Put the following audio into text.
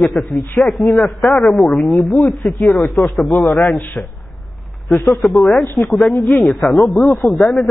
Отвечать не на старом уровне, не будет цитировать то, что было раньше. То есть то, что было раньше, никуда не денется. Оно было фундаментом.